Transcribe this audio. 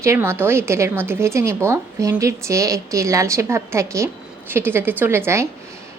এর মতো এই তেলের মধ্যে ভেজে নেব। ভেন্ডির যে একটি লালসে ভাব থাকে সেটি যাতে চলে যায়।